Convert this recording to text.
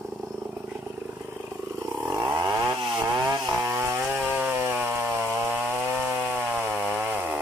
(no speech)